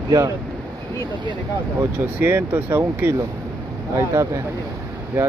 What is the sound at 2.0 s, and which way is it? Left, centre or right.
Speech, right.